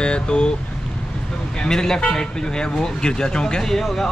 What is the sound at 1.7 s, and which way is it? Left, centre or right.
Speech, centre.